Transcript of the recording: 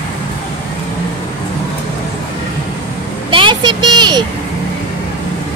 Desce, Bi!